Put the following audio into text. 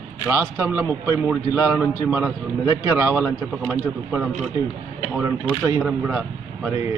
రాష్ట్రంలో 33 జిల్లాల నుంచి మన మెదక్కే రావాలని చెప్పి ఒక మంచి దృక్పథంతో మమ్మల్ని ప్రోత్సహించడం కూడా మరి.